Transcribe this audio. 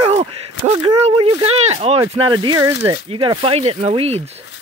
Good girl, what do you got? Oh, it's not a deer, is it? You got to find it in the weeds.